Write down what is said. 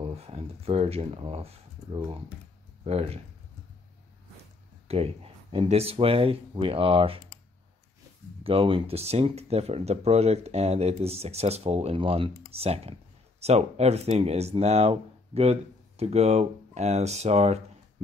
And the version of room version. Okay, in this way we are going to sync the project, and it is successful in 1 second. So everything is now good to go and start.